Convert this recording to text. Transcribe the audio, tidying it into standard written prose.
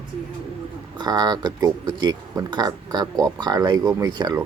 ค่ากระจกกระเจกมันค่ากรอบค่าอะไรก็ไม่ใช่หรอก.